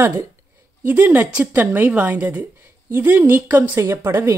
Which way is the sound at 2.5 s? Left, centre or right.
Right.